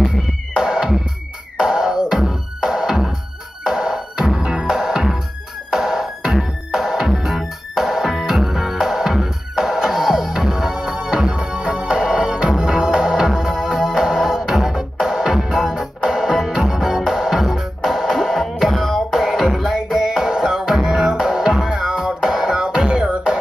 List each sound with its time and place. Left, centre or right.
0.6 s music: centre
10.8 s music: right; by 19.0 s centre
19.0 s music: centre